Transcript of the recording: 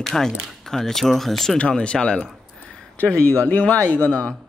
看一下，看这球很顺畅的下来了，这是一个。另外一个呢，